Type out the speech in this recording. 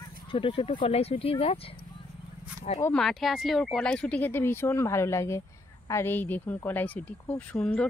ছোট ছোট কড়াইশুঁটির গাছ। আর ও মাঠে আসলে ওর কড়াইশুঁটি খেতে ভীষণ ভালো লাগে। আর এই দেখুন কড়াইশুঁটি, খুব সুন্দর।